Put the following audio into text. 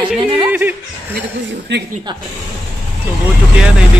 मैं तो खुशी होने के लिए। तो हो चुके हैं, नहीं।